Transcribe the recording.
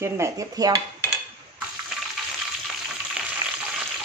Chiên mẻ tiếp theo.